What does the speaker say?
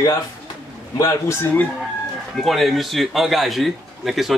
Ralph, m pral pou siy wi. M konnen misye angaje nan kesyon.